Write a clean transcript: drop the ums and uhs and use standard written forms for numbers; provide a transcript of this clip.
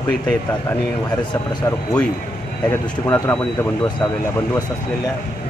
इथं येतात आणि व्हायरसचा प्रसार होईल याच्या दृष्टिकोनातून आपण इथं बंदोबस्त लावलेला आहे. बंदोबस्त असलेल्या.